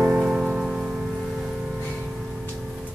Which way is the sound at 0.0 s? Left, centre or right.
Centre.